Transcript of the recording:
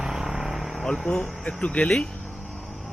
অল্প একটু গেলেই।